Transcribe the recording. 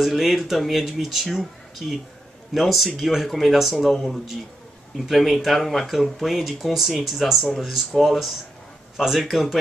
Brasileiro também admitiu que não seguiu a recomendação da ONU de implementar uma campanha de conscientização nas escolas, fazer campanha.